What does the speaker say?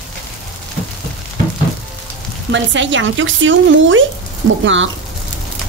Mình sẽ dằn chút xíu muối, bột ngọt.